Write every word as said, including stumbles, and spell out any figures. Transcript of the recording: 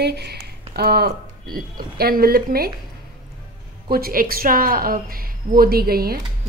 Envelope में कुछ extra वो दी गई हैं।